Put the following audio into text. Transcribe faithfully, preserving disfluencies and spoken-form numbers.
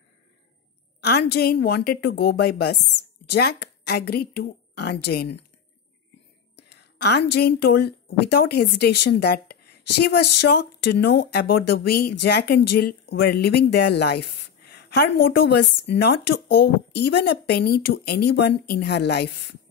Aunt Jane wanted to go by bus. Jack agreed to Aunt Jane. Aunt Jane told without hesitation that she was shocked to know about the way Jack and Jill were living their life. Her motto was not to owe even a penny to anyone in her life.